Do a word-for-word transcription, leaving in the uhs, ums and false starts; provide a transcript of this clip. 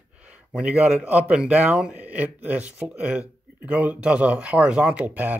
When you got it up and down, it, it goes, does a horizontal pattern.